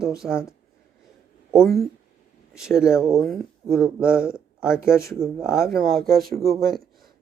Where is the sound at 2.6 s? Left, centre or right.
Centre.